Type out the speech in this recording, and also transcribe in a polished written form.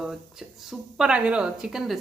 Super ಆಗಿರೋ chicken.